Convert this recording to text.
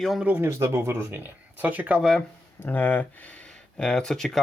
I on również zdobył wyróżnienie. Co ciekawe,